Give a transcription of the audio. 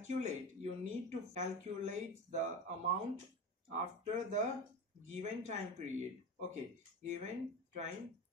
You need to calculate the amount after the given time period. Okay, given time.